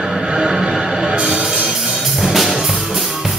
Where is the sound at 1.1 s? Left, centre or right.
Right.